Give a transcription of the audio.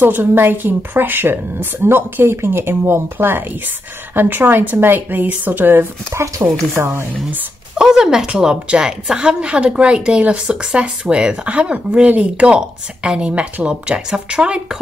Sort of make impressions, not keeping it in one place, and trying to make these sort of petal designs. Other metal objects I haven't had a great deal of success with. I haven't really got any metal objects. I've tried